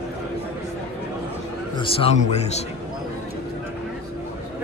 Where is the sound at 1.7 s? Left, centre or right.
Centre.